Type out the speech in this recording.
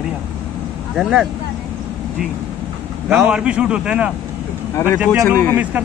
बढ़िया। जन्नत। जी मैम, और भी शूट होता है ना। अरे कुछ नहीं। मिस कर।